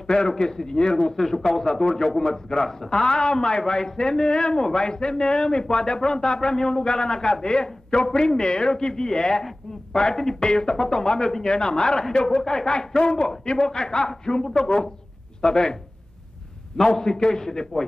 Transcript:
Espero que esse dinheiro não seja o causador de alguma desgraça. Ah, mas vai ser mesmo, vai ser mesmo. E pode aprontar pra mim um lugar lá na cadeia, que o primeiro que vier com parte de besta pra tomar meu dinheiro na marra, eu vou carcar chumbo e vou carcar chumbo do grosso. Está bem. Não se queixe depois.